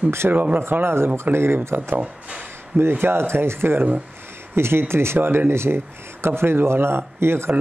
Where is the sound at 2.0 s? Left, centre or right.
Right.